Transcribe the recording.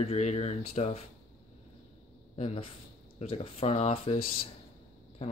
Refrigerator and stuff. And there's like a front office, kind of.